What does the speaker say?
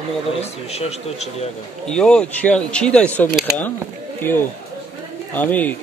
36 то 41. Ё чӣ да ҳисоб мехоҳам? Ё ҳами.